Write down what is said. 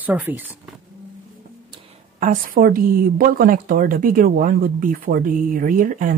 surface. As for the ball connector, the bigger one would be for the rear and